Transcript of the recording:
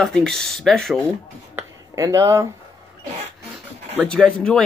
Nothing special. And, let you guys enjoy.